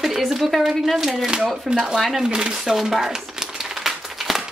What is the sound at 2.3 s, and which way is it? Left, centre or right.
Speech, centre.